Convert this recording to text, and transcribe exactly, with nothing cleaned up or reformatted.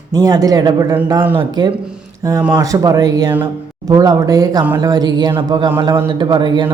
നീ അതിൽ ഇടപെടണ്ട എന്നൊക്കെ മാഷ് പറയുകയാണ്. അപ്പോൾ അവിടെ കമല വരികയാണ്. അപ്പോൾ കമല വന്നിട്ട് പറയുകയാണ്.